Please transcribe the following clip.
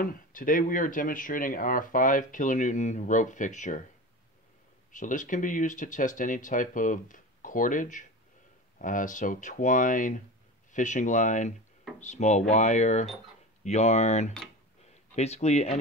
Today we are demonstrating our 5 kilonewton rope fixture. So this can be used to test any type of cordage, so twine, fishing line, small wire, yarn, basically